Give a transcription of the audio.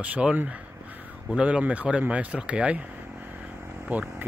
Son uno de los mejores maestros que hay, porque